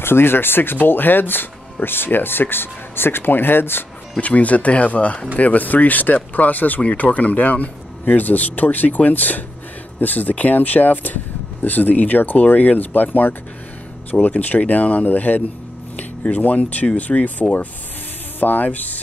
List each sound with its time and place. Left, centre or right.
0.0 s speech: left
4.2 s speech: left